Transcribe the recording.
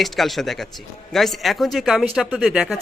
Next collection দেখাচ্ছি। Guys, এখন যে কামিজটা আপনাদের দেখাচ্ছি।